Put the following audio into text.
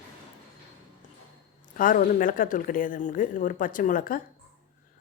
காரம் வந்து மிளகாத்தூள் கிடையாது நமக்கு. இது ஒரு பச்சை மிளகா.